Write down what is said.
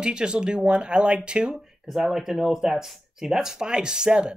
Teachers will do 1. I like 2 because I like to know if that's, see, that's 5-7.